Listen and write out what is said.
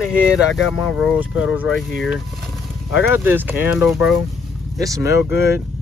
Ahead, I got my rose petals right here. I got this candle, bro. It smell good.